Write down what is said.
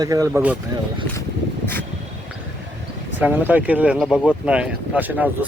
केलेलं बघवत नाही बघा. चांगलं काय केलेलं ह्यांना बघवत नाही. असे नाव.